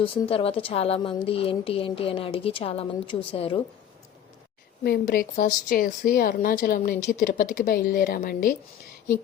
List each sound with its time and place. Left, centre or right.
0.0 s a woman's voice: left
4.8 s a woman's voice: left